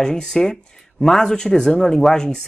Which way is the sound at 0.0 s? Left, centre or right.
Centre.